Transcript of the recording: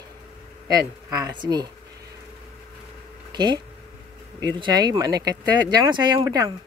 Kan? Ha, sini. Okey. Biru cair makna kata jangan sayang benang.